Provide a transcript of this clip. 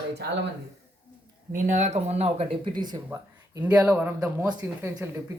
చాలామంది. నిన్న కాక మొన్న ఒక డిప్యూటీ సీఎం, ఇండియాలో one of the most influential deputy.